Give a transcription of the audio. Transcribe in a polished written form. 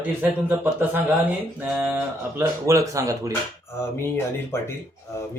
पाटील साहेब, तुमचा पत्ता सांगा आणि आपलं ओळख सांगा थोडी. मी अनिल पाटील. मी.